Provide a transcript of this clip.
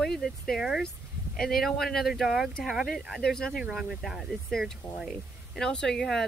That's theirs and they don't want another dog to have it, there's nothing wrong with that. It's their toy. And I'll show you how